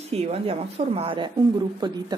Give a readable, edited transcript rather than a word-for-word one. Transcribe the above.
Andiamo a formare un gruppo di 3.